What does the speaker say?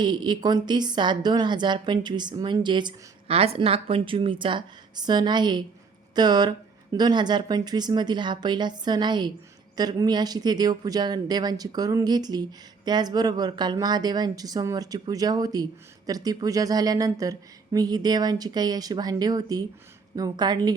29/7/2025 म्हणजेच आज नागपंचमीचा सण आहे. तर 2025मधील हा पहिलाच सण आहे. तर मी अशी ते देवपूजा देवांची करून घेतली. त्याचबरोबर काल महादेवांची सोमवारची पूजा होती. तर ती पूजा झाल्यानंतर मी ही देवांची काही अशी भांडे होती काढली.